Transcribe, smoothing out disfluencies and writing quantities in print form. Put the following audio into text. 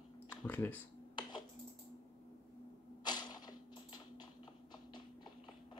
Look at this.